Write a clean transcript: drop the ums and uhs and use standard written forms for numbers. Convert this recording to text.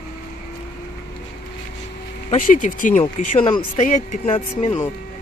Пошлите в тенек, еще нам стоять 15 минут.